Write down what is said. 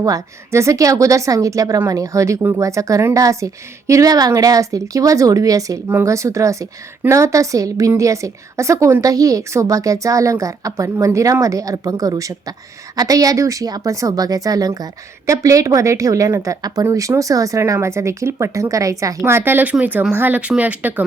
वाण जसं की अगोदर सांगितल्याप्रमाणे हळदी कुंकवाचा करंडा असेल, हिरव्या बांगड्या असतील किंवा जोडवी असेल, मंगळसूत्र असेल, नथ असेल, बिंदी असेल, असं कोणताही एक सौभाग्याचा अलंकार आपण मंदिरामध्ये अर्पण करू शकता. आता या दिवशी आपण सौभाग्याचा अलंकार त्या प्लेटमध्ये ठेवल्यानंतर आपण विष्णू सहस्रनामाचा देखील पठण करायचं आहे. माता लक्ष्मीचं महालक्ष्मी अष्टकम.